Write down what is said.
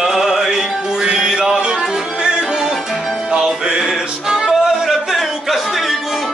Tem cuidado comigo, talvez para teu castigo.